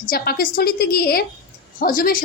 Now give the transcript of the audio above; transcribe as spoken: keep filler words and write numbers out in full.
যা পাকস্থলীতে গিয়ে হজমে।